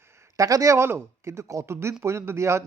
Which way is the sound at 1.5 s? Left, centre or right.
Right.